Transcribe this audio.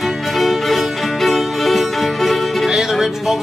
Hey, the rich folks.